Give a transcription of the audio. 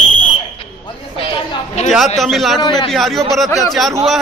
क्या तमिलनाडु में बिहारियों पर अत्याचार हुआ?